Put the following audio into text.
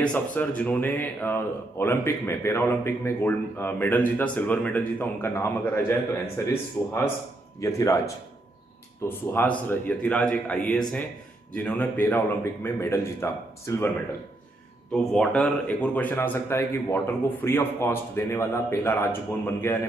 अफसर जिन्होंने ओलंपिक में, पैरा ओलंपिक में गोल्ड मेडल जीता, सिल्वर मेडल जीता, उनका नाम अगर आ जाए तो आंसर is Suhas Yathiraj. तो सुहास यथिराज एक आईएएस हैं जिन्होंने पैरा ओलंपिक में मेडल जीता, सिल्वर मेडल। तो वाटर, एक और क्वेश्चन आ सकता है कि वाटर को free of cost देने वाला पहला राज्य कौन बन गया, यानी